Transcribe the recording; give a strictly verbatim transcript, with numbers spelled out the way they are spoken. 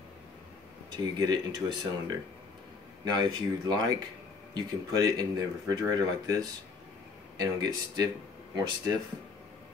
Till you get it into a cylinder. Now if you'd like, you can put it in the refrigerator like this, and it'll get stiff, more stiff.